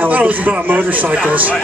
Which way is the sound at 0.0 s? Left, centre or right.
Right.